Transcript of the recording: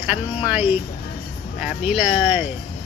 คันใหม่ แบบนี้เลย